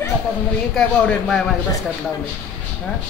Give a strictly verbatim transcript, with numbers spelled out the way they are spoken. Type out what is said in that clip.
हे काय बावडे माया माया दसकाट लावले. हां.